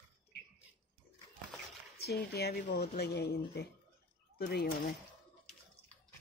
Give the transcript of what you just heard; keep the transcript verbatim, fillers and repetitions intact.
चींटियां भी बहुत लगी हैं इन पे तुरइयों में।